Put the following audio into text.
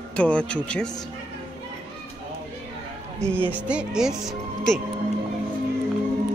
Todo chuches. Y este es té.